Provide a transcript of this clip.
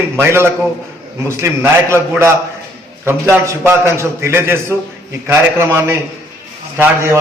మహిళలకు, ముస్లిం నాయకులకు కూడా రంజాన్ శుభాకాంక్షలు తెలియజేస్తూ ఈ కార్యక్రమాన్ని స్టార్ట్.